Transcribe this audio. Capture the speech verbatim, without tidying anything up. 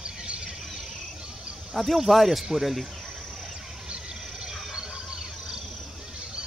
Haviam várias por ali.